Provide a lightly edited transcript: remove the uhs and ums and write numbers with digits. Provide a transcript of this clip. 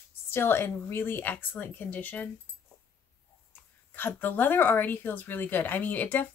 Still in really excellent condition. God, the leather already feels really good. I mean, it definitely